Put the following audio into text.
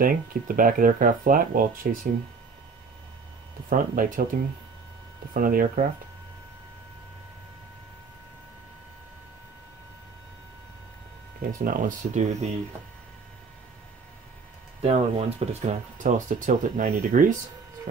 Thing, keep the back of the aircraft flat while chasing the front by tilting the front of the aircraft. Okay, so now it wants to do the downward ones, but it's going to tell us to tilt it 90 degrees.